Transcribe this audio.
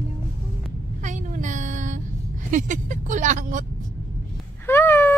Hi, Nuna. Kulangot. Hi!